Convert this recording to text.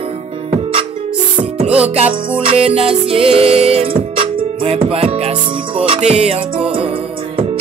Se dlo k ap koule nan zye m, mwen pa ka sipòte ankò.